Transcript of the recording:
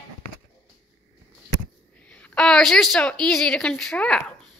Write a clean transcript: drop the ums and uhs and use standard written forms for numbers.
Oh, you're so easy to control.